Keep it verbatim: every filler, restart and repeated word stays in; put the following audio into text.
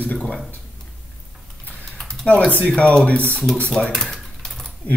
The command. Now let's see how this looks like.